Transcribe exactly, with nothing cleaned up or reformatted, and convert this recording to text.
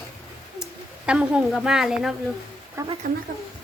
ตำบักหุ่งก็มาเลยเนาะลูก มามามามา.